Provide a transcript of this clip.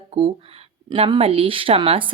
ನಮ್ಮಲ್ಲಿ ಶ್ರಮ.